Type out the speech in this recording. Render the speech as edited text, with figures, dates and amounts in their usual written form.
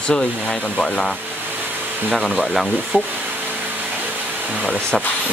Rơi hay còn gọi là, chúng ta còn gọi là ngũ phúc, gọi là sập.